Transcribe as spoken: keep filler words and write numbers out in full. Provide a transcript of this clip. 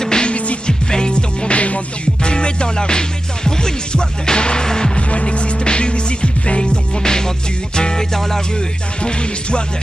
Plus si tu payes ton compte est rendu. Tu es dans la rue pour une histoire de. La loi n'existe plus si tu payes ton compte est rendu. Tu es dans la rue pour une histoire de.